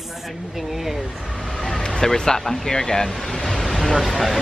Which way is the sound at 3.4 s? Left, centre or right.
Centre.